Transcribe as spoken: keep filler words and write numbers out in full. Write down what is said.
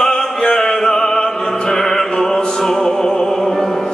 Cambierà niente, lo so.